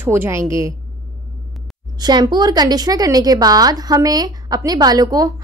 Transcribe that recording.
हो जाएंगे। शैम्पू और कंडीशनर करने के बाद हमें अपने बालों को